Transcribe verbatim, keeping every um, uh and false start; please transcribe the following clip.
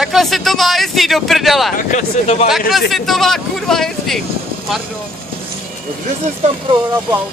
Takhle se to má jezdit do prdele. Takhle se to má jezdit. Takhle Se to má kurva jezdit. Pardon. Dobře ses tam prohrabal.